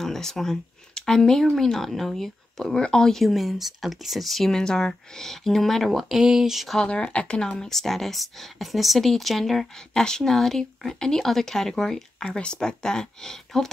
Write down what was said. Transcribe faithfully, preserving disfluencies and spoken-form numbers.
On this one. I may or may not know you, but we're all humans, at least as humans are. And no matter what age, color, economic status, ethnicity, gender, nationality, or any other category, I respect that and hope.